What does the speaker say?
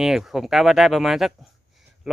นี่ผมกะว่าได้ประมาณสัก